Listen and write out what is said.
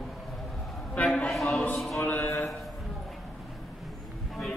Back of house toilet.